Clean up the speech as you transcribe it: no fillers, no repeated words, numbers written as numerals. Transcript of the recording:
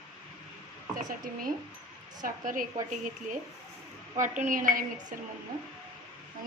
त्यासाठी मी साखर एक वाटी घेतली आहे, वाटून घेणार आहे मिक्सरमधनं. आणि